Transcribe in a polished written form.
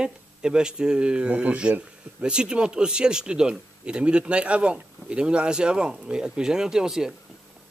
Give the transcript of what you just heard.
Eh ben je te. Monte au ciel. Ben, si tu montes au ciel, je te donne. Il a mis le tnaï avant. Il a mis le assez avant. Mais elle ne peut jamais monter au ciel.